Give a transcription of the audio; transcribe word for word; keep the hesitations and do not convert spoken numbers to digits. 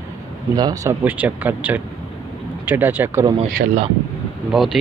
दा सब कुछ चेक कर, चड्डा चेक करो माशाल्लाह, बहुत ही।